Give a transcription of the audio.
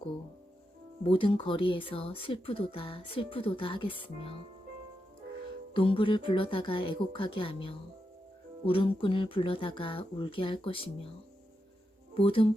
모든 거리에서 슬프도다 슬프도다 하겠으며 농부를 불러다가 애곡하게 하며 울음꾼을 불러다가 울게 할 것이며 모든